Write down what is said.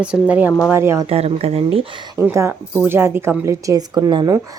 సుందరి అమ్మవారి అవతారం కదండి. ఇంకా పూజ అది కంప్లీట్ చేసుకున్నాను.